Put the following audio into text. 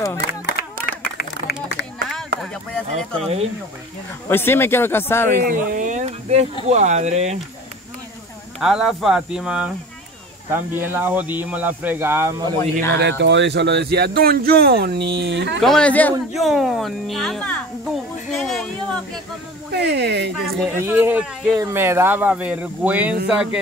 Hoy sí me quiero casar. En descuadre a la Fátima. También la jodimos, la fregamos, le dijimos de todo y solo decía Don Johnny. ¿Cómo le decía? Don Johnny. Don Usted le dijo que como mujer. Le dije que me daba vergüenza que